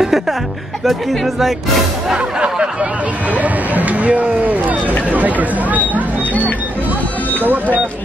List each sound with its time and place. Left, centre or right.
0.8 s speech: centre
2.1 s speech: right
3.3 s speech: right